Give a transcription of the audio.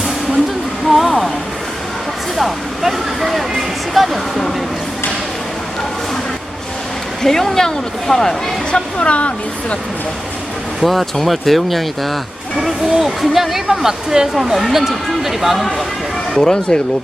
완전 좋다. 갑시다. 빨리 구경해야겠어. 시간이 없어, 우리에게. 대용량으로도 팔아요. 샴푸랑 린스 같은 거. 와, 정말 대용량이다. 그리고 그냥 일반 마트에서는 없는 제품들이 많은 것 같아요. 노란색.